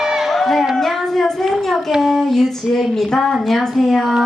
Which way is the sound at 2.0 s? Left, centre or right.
Centre.